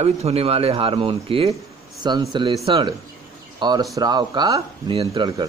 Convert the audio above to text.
होने वाले हार्मोन के संश्लेषण और स्राव का नियंत्रण करती।